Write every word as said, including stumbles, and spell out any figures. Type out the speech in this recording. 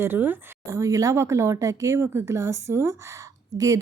ఇలా ఒక లోటాకి ఒక గ్లాసు.